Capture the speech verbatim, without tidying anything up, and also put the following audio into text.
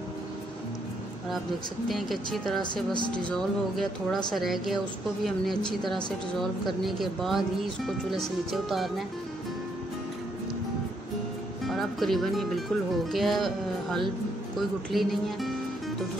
और आप देख सकते हैं कि अच्छी तरह से बस डिज़ोल्व हो गया, थोड़ा सा रह गया, उसको भी हमने अच्छी तरह से डिज़ोल्व करने के बाद ही इसको चूल्हे से नीचे उतारना है। और अब करीबन ये बिल्कुल हो गया हल, कोई गुठली नहीं है। तो।